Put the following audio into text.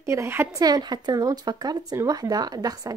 حتى تفكرت ان وحده دخلت.